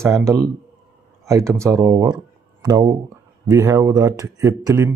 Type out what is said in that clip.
Sandal items are over. Now we have that ethylene.